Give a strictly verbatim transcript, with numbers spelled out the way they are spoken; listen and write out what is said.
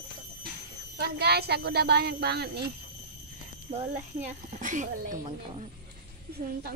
Wah guys, aku udah banyak banget nih. Bolehnya, bolehnya. Kembang. Sebentar.